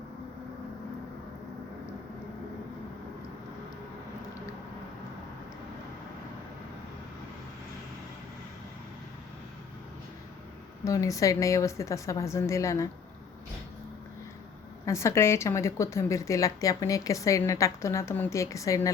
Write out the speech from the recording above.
दोन्ही साईडनं व्यवस्थित असा भाजून दिला ना, आणि सगळ्या याच्यामध्ये कोथिंबीर ती लागते. आपण एकाच साईडनं टाकतो ना तर मग ती एका साईडनं.